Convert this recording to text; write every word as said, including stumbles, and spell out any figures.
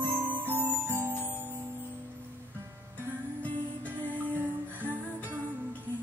빨리 대응하던 게.